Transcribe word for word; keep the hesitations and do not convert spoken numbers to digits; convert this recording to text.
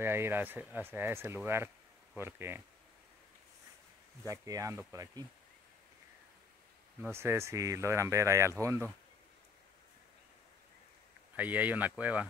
Voy a ir hacia, hacia ese lugar porque ya que ando por aquí. No sé si logran ver allá al fondo. Ahí hay una cueva.